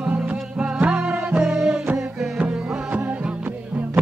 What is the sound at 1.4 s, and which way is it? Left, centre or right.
Music, centre.